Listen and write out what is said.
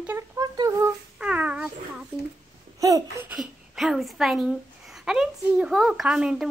Ah, Stoppi. That was funny. I didn't see your whole comment.